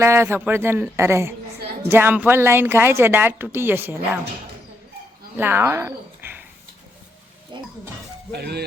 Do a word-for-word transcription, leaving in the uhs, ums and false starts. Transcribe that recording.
સફરજન, અરે જામફળ લાઈન ખાય છે, દાંત તૂટી જશે. લાવ લાવ.